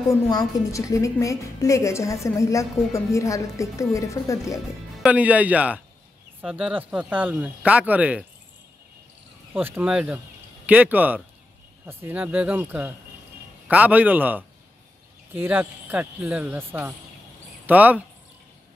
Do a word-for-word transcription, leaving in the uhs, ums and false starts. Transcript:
को नुआंव के निजी क्लिनिक में ले गए, जहां से महिला को गंभीर हालत देखते हुए रेफर कर दिया गया। नहीं जाई जा सदर अस्पताल में। का करे? पोस्टमार्टम। के कर? हसीना बेगम का। का भई रहल ह? कीड़ा काट लेल। तब?